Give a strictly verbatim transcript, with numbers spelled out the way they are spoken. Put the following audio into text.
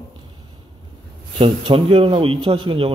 자, 전개를 하고 이 차식은 영을.